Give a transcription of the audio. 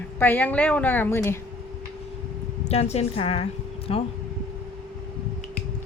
ไปยังเร็วเนาะค่ะมื้อนี้ จานเส้นขาเอา